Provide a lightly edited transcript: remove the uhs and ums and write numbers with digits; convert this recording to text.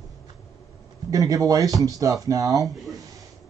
I'm going to give away some stuff now.